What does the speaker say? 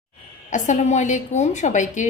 আসসালামু আলাইকুম, সবাইকে।